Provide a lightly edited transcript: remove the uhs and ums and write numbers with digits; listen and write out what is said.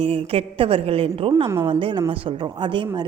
கெட்டவர்கள் என்றும் நம்ம சொல்கிறோம். அதே மாதிரி.